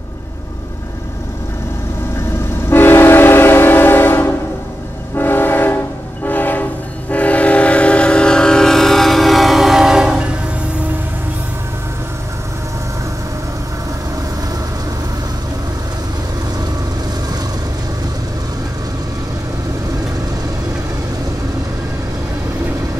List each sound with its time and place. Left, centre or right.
2.7 s train: left; by 10.2 s centre